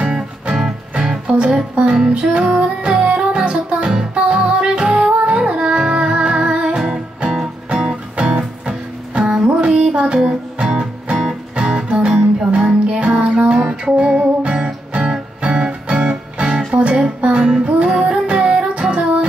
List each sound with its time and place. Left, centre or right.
0.9 s music: centre
7.7 s music: right